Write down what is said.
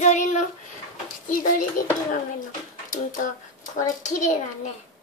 緑の縁取りリクガメの、これ綺麗だね。